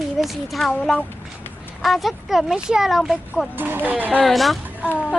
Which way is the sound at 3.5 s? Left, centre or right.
Right.